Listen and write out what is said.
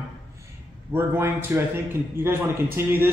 We're going to, I think, you guys want to continue this?